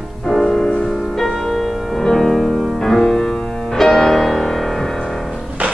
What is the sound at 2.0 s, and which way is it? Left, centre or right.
Music, centre.